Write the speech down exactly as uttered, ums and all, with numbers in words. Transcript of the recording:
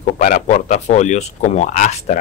Para portafolios como Astra.